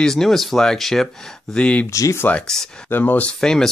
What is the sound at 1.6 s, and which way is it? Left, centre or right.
Speech, left.